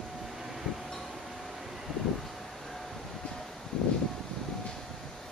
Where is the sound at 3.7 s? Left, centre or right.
Left.